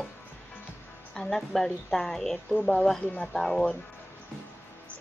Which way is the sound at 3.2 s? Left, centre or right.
Centre.